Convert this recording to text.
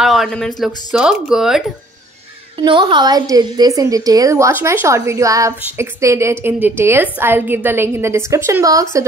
Our ornaments look so good. To know how I did this in detail, watch my short video. I have explained it in details. I'll give the link in the description box. So